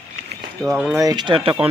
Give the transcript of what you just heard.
তো আমরা এক্সট্রা একটা।